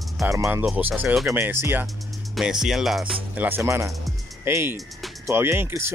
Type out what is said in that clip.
Armando José Acevedo, que me decía en la semana, hey, todavía hay inscripción.